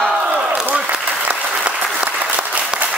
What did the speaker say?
Gut.